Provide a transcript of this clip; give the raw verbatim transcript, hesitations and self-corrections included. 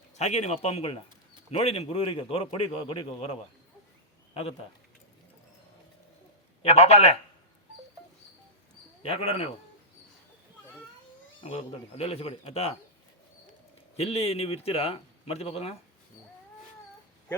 ಹಾಗೆ ನಿಮ್ಮ ಅಪ್ಪ ಅಮ್ಮಗಳನ್ನ ನೋಡಿ, ನಿಮ್ಮ ಗುರುವಿಗೆ ಗೌರವ ಕೊಡಿ, ಗೌ- ಕೊಡಿ ಗೌರವ ಆಗುತ್ತಾ? ಏ ಬಾಪಾಲೆ, ಯಾರು ಕಡೆ ನೀವು? ಗೊತ್ತಾಡಿ, ಅಲ್ಲೆಲ್ಲ ಸಿಬೇಡಿ ಆಯ್ತಾ? ಎಲ್ಲಿ ನೀವು ಇರ್ತೀರಾ ಮಾಡ್ತೀವಿ ಪಾಪನ?